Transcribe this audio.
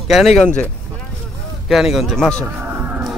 কেরানীগঞ্জে। কেরানীগঞ্জে, মাশাআল্লাহ।